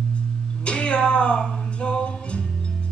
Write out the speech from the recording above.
We are alone.